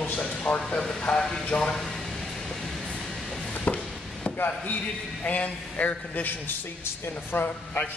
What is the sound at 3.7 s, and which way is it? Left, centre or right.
Chop, left.